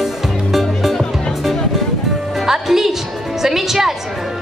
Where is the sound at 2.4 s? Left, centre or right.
Centre.